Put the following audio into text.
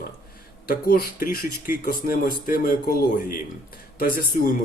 Також трішечки коснемось теми екології та з'ясуємо.